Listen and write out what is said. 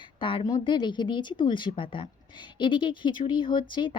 তার মধ্যে রেখে দিয়েছি তুলসী পাতা। এদিকে খিচুড়ি হচ্ছে।